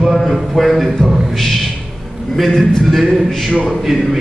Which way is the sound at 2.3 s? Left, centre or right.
Centre.